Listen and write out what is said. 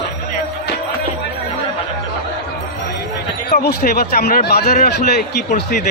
অবস্থা এবার চামড়ার বাজারের আসলে কি পরিস্থিতি?